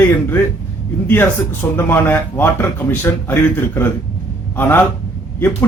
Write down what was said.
என்று இந்திய அரசுக்கு சொந்தமான வாட்டர் கமிஷன் அறிவித்திருக்கிறது. ஆனால் எப்படி